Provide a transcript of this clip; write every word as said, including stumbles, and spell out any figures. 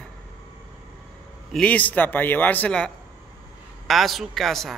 Lista para llevársela a su casa.